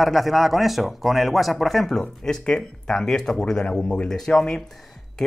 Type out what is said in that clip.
Relacionada con eso, con el WhatsApp, por ejemplo, es que también esto ha ocurrido en algún móvil de Xiaomi, que